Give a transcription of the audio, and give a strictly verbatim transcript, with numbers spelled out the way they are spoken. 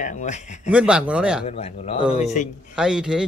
Nguyên bản của nó đấy à? Nguyên bản của nó, ừ. Mới sinh. Hay thế.